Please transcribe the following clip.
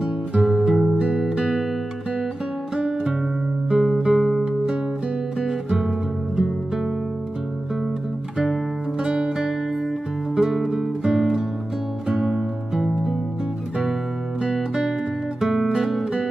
(no speech)